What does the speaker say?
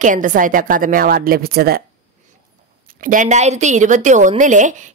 കേന്ദ്ര സാഹിത്യ academy award ലഭിച്ചത്. 2021-ലെ